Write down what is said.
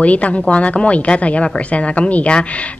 啲燈光啦。咁我而家就係100% 啦。咁而家。